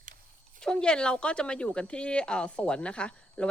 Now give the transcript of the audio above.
ช่วงเย็นเราก็จะมาอยู่กันที่สวนนะคะ